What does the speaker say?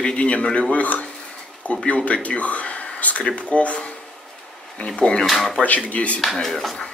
Середине нулевых купил таких скребков, не помню, наверное, пачек 10, наверное.